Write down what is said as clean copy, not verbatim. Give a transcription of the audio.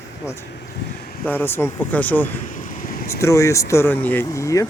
От. Зараз вам покажу з другої сторони її.